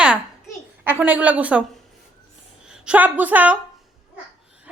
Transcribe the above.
এখন এগুলা গুছাও, সব গুছাও।